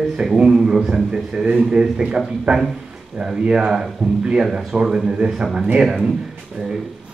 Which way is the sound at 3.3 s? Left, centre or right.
Centre.